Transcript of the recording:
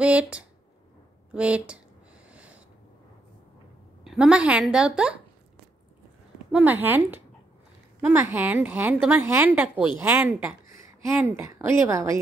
Wait wait, মামা hand দাও তো, মামা হ্যান্ড, মামা হ্যান্ড, হ্যান্ড, তোমার হ্যান্ডটা কই? হ্যান্ডটা, হ্যান্ডটা, ওলে বাবা।